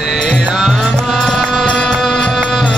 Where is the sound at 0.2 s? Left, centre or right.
Centre.